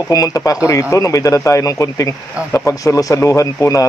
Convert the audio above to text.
Pumunta pa ako rito, no, may dala tayo ng konting napagsalu-saluhan po na.